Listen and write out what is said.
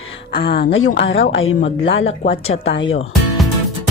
Ngayong araw ay maglalakwatsa tayo.